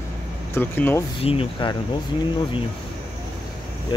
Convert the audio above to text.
Truque novinho, cara. Novinho, novinho. E